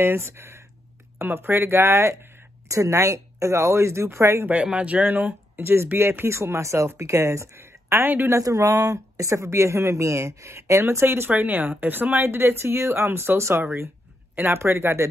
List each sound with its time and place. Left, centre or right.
0.0 s speech: right
1.1 s speech: right
2.7 s speech: right
4.6 s speech: right
5.6 s speech: right
8.0 s speech: right
8.3 s speech: right
11.3 s speech: right
13.6 s speech: right